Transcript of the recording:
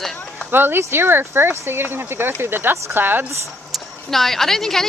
Well, at least you were first, so you didn't have to go through the dust clouds. No, I don't think any.